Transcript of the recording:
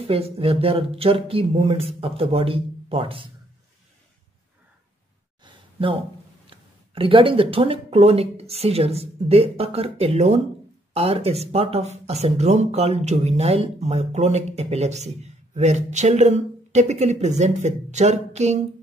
Phase where there are jerky movements of the body parts. Now, regarding the tonic-clonic seizures, they occur alone or as part of a syndrome called juvenile myoclonic epilepsy, where children typically present with jerking